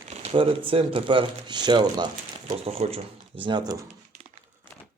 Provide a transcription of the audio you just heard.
Перед цим тепер ще одна. Просто хочу зняти.